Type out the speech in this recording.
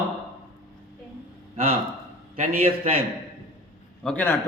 10 years time, ఓకేనా?